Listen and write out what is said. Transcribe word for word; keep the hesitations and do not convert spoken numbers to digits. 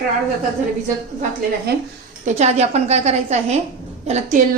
अर्धा तास झाले भिजत घातलेलं आहे. त्याच्या आधी आपण काय करायचं आहे, याला तेल.